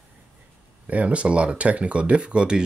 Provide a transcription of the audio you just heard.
Damn, that's a lot of technical difficulties.